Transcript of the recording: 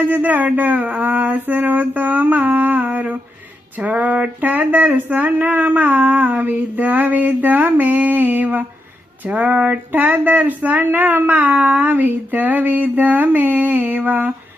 જ દ્રઢ આસરો તમારો. છઠ દર્શનમાં વિધ વિધ મેવા, છઠ દર્શનમાં વિધ વિધ મેવા.